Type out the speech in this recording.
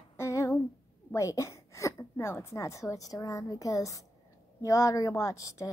Wait. No, it's not switched around because you already watched it.